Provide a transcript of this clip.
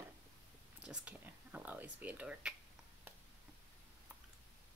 Just kidding. I'll always be a dork.